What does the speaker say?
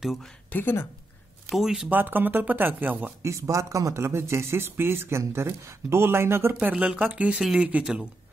हो, ठीक है ना। तो इस बात का मतलब पता है क्या हुआ? इस बात का मतलब है जैसे स्पेस के अंदर दो लाइन अगर पैरेलल का केस लेके चलो।